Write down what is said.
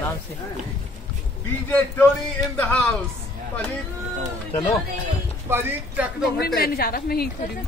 DJ Tony in the house. पाजी चलो पाजी चक दो फट्टे। मैं नहीं जा रहा, मैं ही खड़ी हूँ।